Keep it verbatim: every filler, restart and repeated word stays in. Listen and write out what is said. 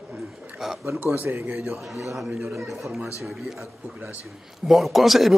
Waaw. Ban conseil ngay jox ñi nga xam ne ñoo doon def formation bi ak population bi? Bon, conseil bi.